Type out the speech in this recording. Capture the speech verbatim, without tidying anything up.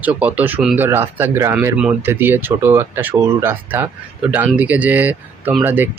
কত সুন্দর রাস্তা গ্রামের মধ্যে দিয়ে, ছোট একটা সরু রাস্তা। তো ডান দিকে যে তোমরা দেখতে।